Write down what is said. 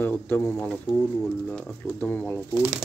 قدامهم على طول والأكل قدامهم على طول.